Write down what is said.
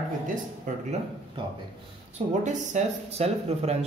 With this particular topic. So what is self-referential?